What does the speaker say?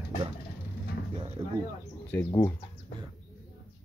Yeah. Yeah, e good. C'est good. Yeah.